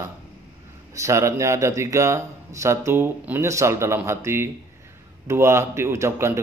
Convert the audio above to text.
Syaratnya ada tiga. Satu, menyesal dalam hati. Dua, diucapkan.